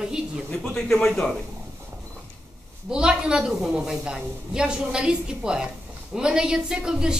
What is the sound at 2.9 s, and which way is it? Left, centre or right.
A woman's voice, centre.